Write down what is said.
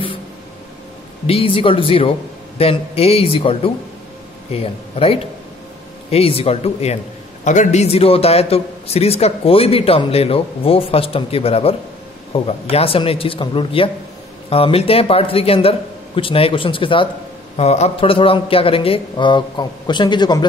D is equal to 0 then a is equal to an, right? A is equal to an। अगर d 0 होता है तो series का कोई भी टर्म ले लो वो फर्स्ट टर्म के बराबर होगा। यहां से हमने एक चीज कंक्लूड किया। मिलते हैं पार्ट 3 के अंदर कुछ नए क्वेश्चंस के साथ। अब थोड़ा थोड़ा हम क्या करेंगे, क्वेश्चन की जो कॉम्प्लेक्स।